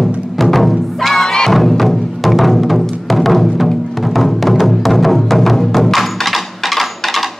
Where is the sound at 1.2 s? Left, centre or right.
Centre.